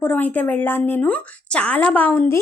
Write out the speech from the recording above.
అయితే వెళ్ళాను నేను. చాలా బాగుంది.